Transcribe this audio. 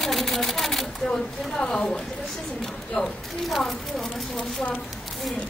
的那个段子就知道了我这个事情嘛，有遇到朱荣的时候说，。